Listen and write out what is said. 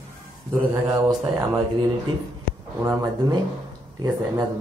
দূরে থাকা অবস্থায় আমার রিলেটিভ ওনার মাধ্যমে, ঠিক আছে, আমি এত।